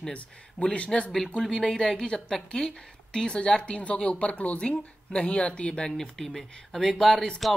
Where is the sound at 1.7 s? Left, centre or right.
Centre.